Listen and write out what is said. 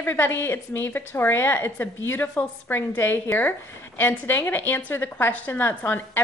Everybody, it's me, Victoria. It's a beautiful spring day here, and today I'm going to answer the question that's on